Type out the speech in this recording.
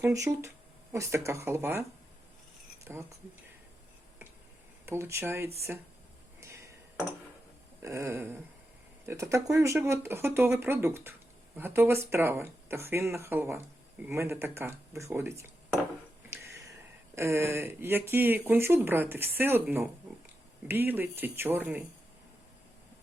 Кунжут. Ось така халва. Так, получается. Это такой вже готовий продукт. Готова страва, тахинна халва. В мене така виходить. Який кунжут брати, все одно, білий чи чорний.